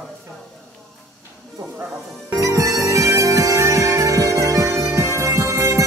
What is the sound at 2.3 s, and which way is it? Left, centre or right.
Music, right.